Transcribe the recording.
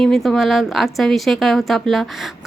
मी तुम्हाला आजचा विषय काय होता आपला?